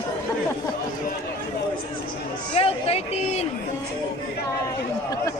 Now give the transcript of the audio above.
12, 13.